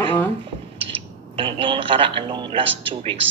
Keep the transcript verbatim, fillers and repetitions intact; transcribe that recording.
Oo. Nung, nung nakaraan, nung last two weeks,